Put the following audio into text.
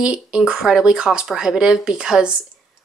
Incredibly cost prohibitive because